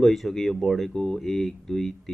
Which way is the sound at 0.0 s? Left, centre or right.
Centre.